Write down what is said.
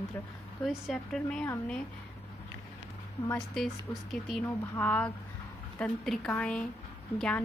तो इस चैप्टर में हमने मस्तिष्क, उसके तीनों भाग, तंत्रिकाएं, ज्ञान।